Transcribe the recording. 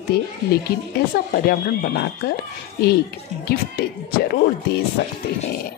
लेकिन ऐसा पर्यावरण बनाकर एक गिफ्ट जरूर दे सकते हैं।